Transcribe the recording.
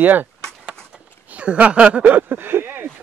Gì ấy?